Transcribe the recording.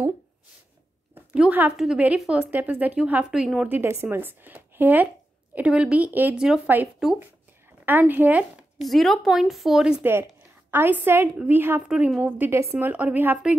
You have to, the very first step is that you have to ignore the decimals. Here it will be 8052 and here 0.4 is there. I said we have to remove the decimal or we have to